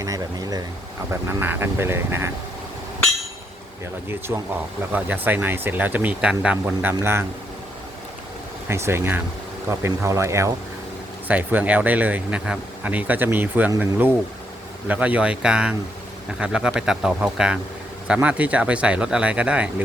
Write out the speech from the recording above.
ในแบบนี้เลย เอาแบบหนาๆกันไปเลยนะฮะ เดี๋ยวเรายืดช่วงออกแล้วก็ยัดไส้ในเสร็จแล้วจะมีการดำบนดำล่าง ให้สวยงาม ก็เป็นเพลาลอย L ใส่เฟือง L ได้เลยนะครับ อันนี้ก็จะมีเฟืองหนึ่งลูก แล้วก็ยอยกลางนะครับ แล้วก็ไปตัดต่อเพลากลาง สามารถที่จะเอาไปใส่รถอะไรก็ได้หรือ